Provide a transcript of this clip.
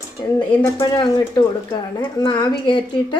ഈന്തപ്പഴം അങ്ങ് ഇട്ട് കൊടുക്കുകയാണ്. ഒന്ന് ആവി കയറ്റിയിട്ട്.